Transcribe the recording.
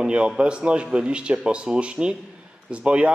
Nieobecność byliście posłuszni, z